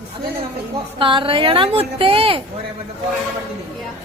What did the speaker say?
പറയടാ മുത്തേ.